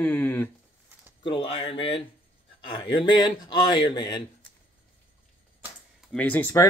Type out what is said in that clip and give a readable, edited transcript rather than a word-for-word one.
Good old Iron Man. Iron Man, Iron Man. Amazing Spider.